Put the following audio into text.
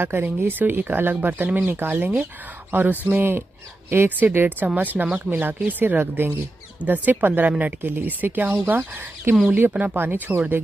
करेंगे, इसे एक अलग बर्तन में निकाल लेंगे और उसमें 1 से 1.5 चम्मच नमक मिला के इसे रख देंगे 10 से 15 मिनट के लिए। इससे क्या होगा कि मूली अपना पानी छोड़ देगी।